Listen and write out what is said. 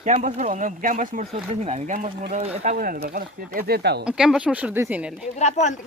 Campus mode भन्दा campus mode सोध्दै थियौँ हामी। क्याम्पस मोड यता पो जान्छ त, कता यता यता हो। क्याम्पस मोड सोध्दै थियो यिनीहरूले।